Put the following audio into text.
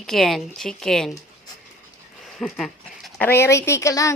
Chicken, chicken. Aray, aray, teka lang.